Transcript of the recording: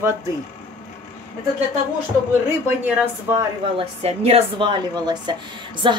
Воды. Это для того, чтобы рыба не разваливалась.